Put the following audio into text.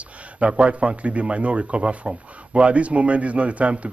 that, quite frankly, they might not recover from. But at this moment, is not the time to